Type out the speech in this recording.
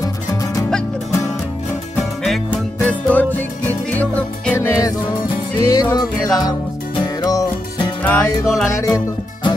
Me contestó chiquitito, en eso sí nos quedamos, pero si trae dolarito.